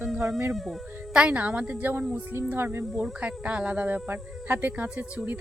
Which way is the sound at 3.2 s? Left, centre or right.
Centre.